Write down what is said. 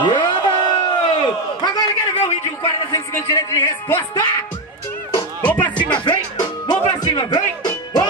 Agora eu quero ver o índio com 45 segundos de direito de resposta. Vamos pra cima, vem! Vamos pra cima, vem!